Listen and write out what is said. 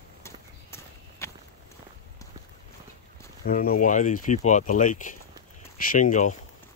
I don't know why these people at the lake shingle.